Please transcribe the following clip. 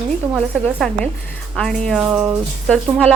मी तुम्हाला सगळं सांगेल. आणि तर तुम्हाला.